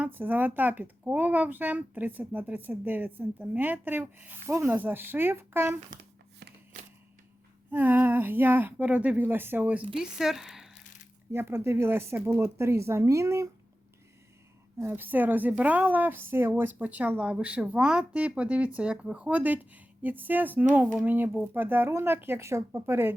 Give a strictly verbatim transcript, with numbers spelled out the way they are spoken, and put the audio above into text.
Це золота підкова вже тридцять на тридцять дев'ять сантиметрів, повна зашивка. Я передивилася ось бісер. Я продивилася, було три заміни. Все розібрала, все ось почала вишивати. Подивіться, як виходить. І це знову мені був подарунок, якщо попередньо.